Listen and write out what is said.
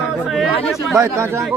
भाई कहाँ?